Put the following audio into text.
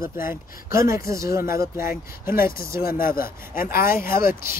Plank, connected to another plank, connected to another. And I have a